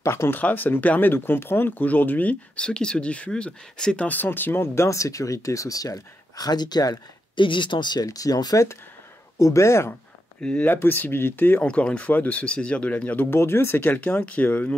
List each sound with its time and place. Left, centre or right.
0.0 s speech: left
0.4 s speech: left
7.3 s speech: left
8.0 s speech: left
9.4 s speech: left
10.4 s speech: centre
11.6 s speech: centre